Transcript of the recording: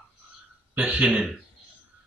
pia khin in.